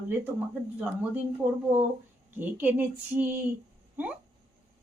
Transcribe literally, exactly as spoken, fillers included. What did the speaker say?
বলে তোমাকে জন্মদিন করব, কেক এনেছি। হ্যাঁ।